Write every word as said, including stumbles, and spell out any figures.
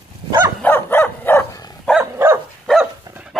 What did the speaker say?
(no speech)